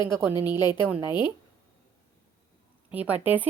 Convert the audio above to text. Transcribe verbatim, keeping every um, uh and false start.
ఇంకా కొన్ని నీళ్ళు అయితే ఉన్నాయి. ఈ పట్టేసి.